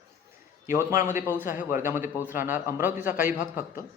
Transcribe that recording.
यवतमाळमध्ये पाऊस आहे, वर्ध्यामध्ये पाऊस राहणार, अमरावतीचा काही भाग फक्त.